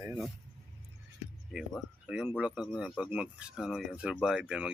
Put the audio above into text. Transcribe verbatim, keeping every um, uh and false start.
Ayan, oh. Diba? So, yung bulaklak na yan, pag mag, ano yan, survive yan, mag